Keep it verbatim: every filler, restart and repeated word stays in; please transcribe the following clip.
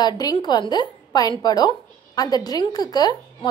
Drink வந்து பயன்படும். அந்த ட்ரிங்க்குக்கு.